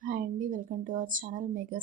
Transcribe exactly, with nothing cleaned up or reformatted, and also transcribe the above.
Hi అండి, welcome to our channel Megha.